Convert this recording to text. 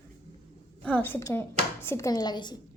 হ্যাঁ, সিটকানি সিটকানি লাগাইছি।